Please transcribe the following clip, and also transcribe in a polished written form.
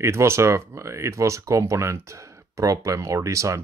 It was a component problem or design.